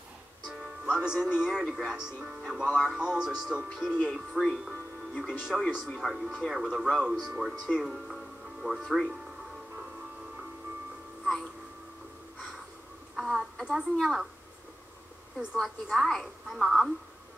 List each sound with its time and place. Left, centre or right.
0.5 s a woman's voice: centre
13.1 s a sound: centre
13.9 s a woman's voice: centre
15.3 s a woman's voice: centre